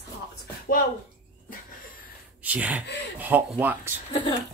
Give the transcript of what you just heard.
Hot. Whoa. Yeah, hot wax.